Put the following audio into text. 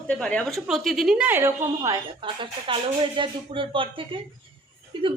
হতে পারে, অবশ্য প্রতিদিনই না এরকম হয়, আকাশটা কালো হয়ে যায় দুপুরের পর থেকে, কিন্তু।